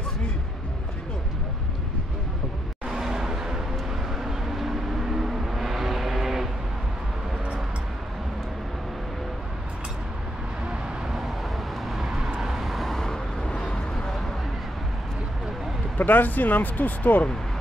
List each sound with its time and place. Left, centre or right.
2.9 s vehicle: centre
11.9 s vehicle: centre
16.0 s speech: left